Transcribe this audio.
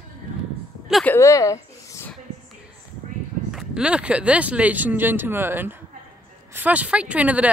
Look at this. Look at this, ladies and gentlemen. First freight train of the day.